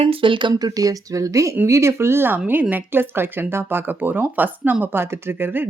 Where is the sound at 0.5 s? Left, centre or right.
Right.